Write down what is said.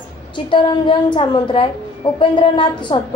Chittaranjan Samantaray, Upendranath Satapathy.